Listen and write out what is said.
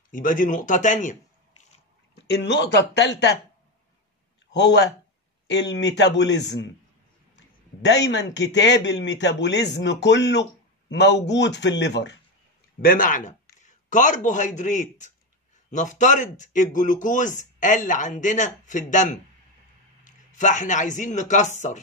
يبقى دي نقطة تانية. النقطة التالتة هو ال metabolism. دايما كتاب ال metabolism كله موجود في ال liver. بمعنى كربوهيدرات، نفترض الجلوكوز قل عندنا في الدم، فإحنا عايزين نكسر.